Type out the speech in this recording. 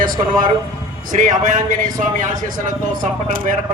చేసుకున్నవారు శ్రీ అభయాంజనేయ స్వామి ఆశీస్సులతో సప్పటం వీర.